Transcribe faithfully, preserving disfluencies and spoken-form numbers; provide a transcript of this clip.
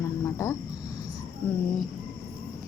అనమాట.